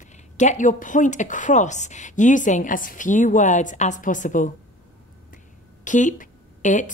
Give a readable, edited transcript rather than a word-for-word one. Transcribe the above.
Get your point across using as few words as possible. Keep it